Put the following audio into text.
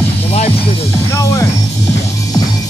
The live streamers. No way. Yeah.